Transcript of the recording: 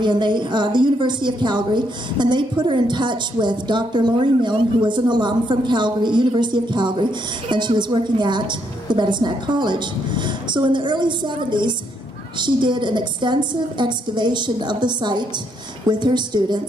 And the University of Calgary, and they put her in touch with Dr. Laurie Milne, who was an alum from Calgary, University of Calgary, and she was working at the Medicine Hat College. So in the early 70s, she did an extensive excavation of the site with her students.